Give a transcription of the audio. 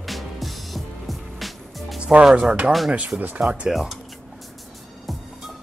As far as our garnish for this cocktail,